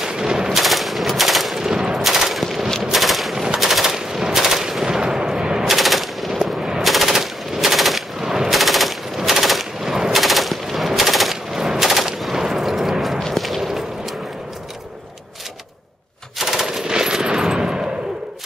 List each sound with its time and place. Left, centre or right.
0.0 s machine gun: centre
0.5 s machine gun: centre
1.6 s machine gun: centre
5.7 s machine gun: centre
6.4 s machine gun: centre
9.8 s machine gun: centre
10.1 s machine gun: centre
12.2 s a sound: centre
13.2 s whip: centre
13.6 s whip: centre
16.3 s machine gun: centre